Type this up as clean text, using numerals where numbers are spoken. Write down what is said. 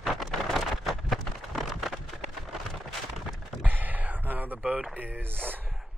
The boat is